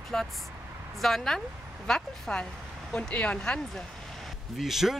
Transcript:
Plotz, sondern Vattenfall und E.ON Hanse. Wie schön.